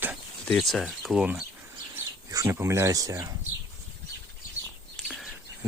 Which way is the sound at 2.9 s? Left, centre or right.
Right.